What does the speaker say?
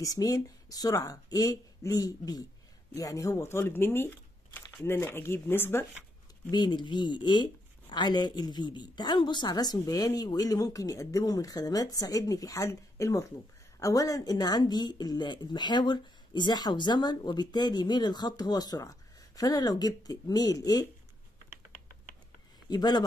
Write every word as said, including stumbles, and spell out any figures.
الجسمين السرعة A ل B. يعني هو طالب مني ان أنا أجيب نسبة بين ال V A على ال V B. تعالوا نبص على الرسم البياني وإيه اللي ممكن يقدمه من خدمات تساعدني في حل المطلوب. اولا ان عندي المحاور ازاحة وزمن، وبالتالي ميل الخط هو السرعة. فأنا لو جبت ميل A يبقى أنا.